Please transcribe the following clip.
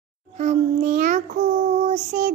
हमने आँखों से।